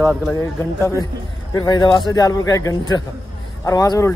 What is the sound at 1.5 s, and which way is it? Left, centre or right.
Speech, centre.